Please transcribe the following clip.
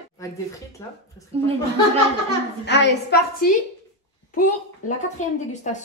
Avec des frites là, ça serait Mais Allez, c'est parti pour la quatrième dégustation.